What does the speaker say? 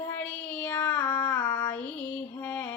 घड़ी आई है।